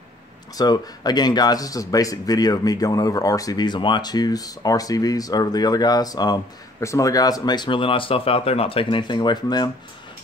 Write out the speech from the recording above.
So again, guys, this is just a basic video of me going over RCVs and why I choose RCVs over the other guys. There's some other guys that make some really nice stuff out there, not taking anything away from them.